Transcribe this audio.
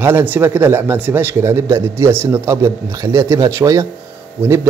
هل هنسيبها كده؟ لا، ما نسيبهاش كده، هنبدا نديها سنة أبيض نخليها تبهت شوية ونبدا.